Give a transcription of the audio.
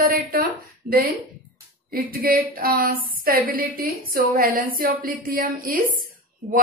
Atom, then it get stability. So valency of lithium is 1.